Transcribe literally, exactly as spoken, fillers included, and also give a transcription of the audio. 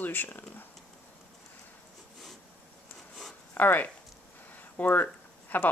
Solution. Alright, or how about